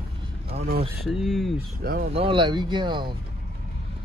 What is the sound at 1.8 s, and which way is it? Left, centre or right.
Speech, right.